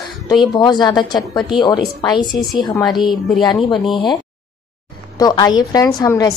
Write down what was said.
तो ये बहुत ज़्यादा चटपटी और स्पाइसी सी हमारी बिरयानी बनी है। तो आइए फ्रेंड्स, हम